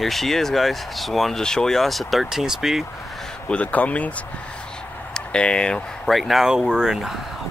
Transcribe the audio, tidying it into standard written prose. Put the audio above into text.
Here she is, guys. Just wanted to show y'all. It's a 13 speed with a Cummins, and right now we're in